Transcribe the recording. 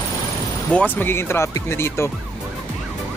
Bukas magiging traffic na dito.